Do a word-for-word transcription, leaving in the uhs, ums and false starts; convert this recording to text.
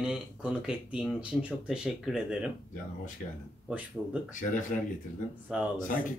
Beni konuk ettiğin için çok teşekkür ederim. Canım hoş geldin. Hoş bulduk. Şerefler getirdin. Sağ olasın. Sanki